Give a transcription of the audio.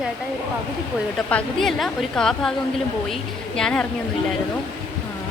ചേട്ടായി ഒരു പകുതി പോയി കേട്ടോ. പകുതിയല്ല, ഒരു കാ ഭാഗമെങ്കിലും പോയി. ഞാൻ ഇറങ്ങിയൊന്നുമില്ലായിരുന്നു.